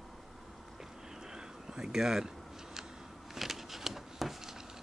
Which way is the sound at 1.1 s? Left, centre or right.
Centre.